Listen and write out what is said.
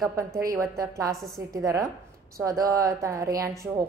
ಅಂಥೇಳಿ ಇವತ್ತು ಕ್ಲಾಸಸ್ ಇಟ್ಟಿದ್ದಾರೆ. ಸೊ ಅದು ರೇಯಾನ್ಶು.